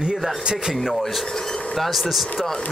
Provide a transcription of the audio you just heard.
Hear that ticking noise? That's the start.